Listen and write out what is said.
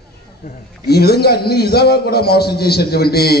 ఈ విధంగా అన్ని విధాలా కూడా మోసం చేసేటువంటి.